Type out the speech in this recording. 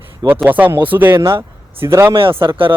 ಇವತ್ತು ಹೊಸ ಮಸೂದೆಯನ್ನು ಸಿದ್ದರಾಮಯ್ಯ ಸರ್ಕಾರ.